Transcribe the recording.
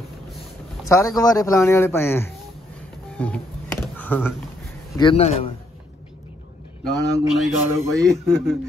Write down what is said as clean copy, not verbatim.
सारे गुब्बारे फुलाने वाले पए हैं। गिरना है मैं। गाना गुना ही गा लो कोई।